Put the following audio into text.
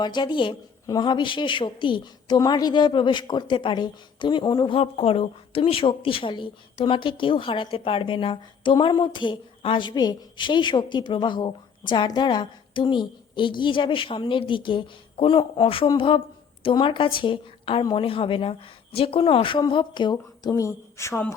দরজা দিয়ে মহাবিশ্বের শক্তি তোমার হৃদয়ে প্রবেশ করতে পারে। তুমি অনুভব করো তুমি শক্তিশালী, তোমাকে কেউ হারাতে পারবে না। তোমার মধ্যে আসবে সেই শক্তি প্রবাহ, যার দ্বারা তুমি এগিয়ে যাবে সামনের দিকে। কোনো অসম্ভব তোমার কাছে আর মনে হবে না। যে কোনো অসম্ভবকেও তুমি সম্ভব।